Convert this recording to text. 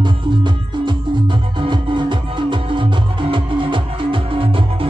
(no speech)